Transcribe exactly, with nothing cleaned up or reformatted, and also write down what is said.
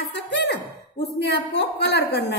सकते हैं ना, उसमें आपको कलर करना।